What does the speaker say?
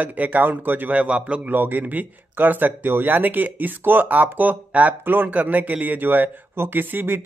Account को जो है वो आप लोग लॉगिन भी कर सकते हो। यानी कि इसको आपको ऐप क्लोन करने के लिए जो है वो किसी भी